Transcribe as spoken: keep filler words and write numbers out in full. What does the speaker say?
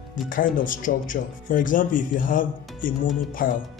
The kind of structure. For example, if you have a monopile.